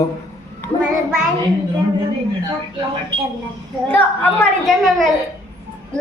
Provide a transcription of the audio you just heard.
તો અમારી ચેનલને.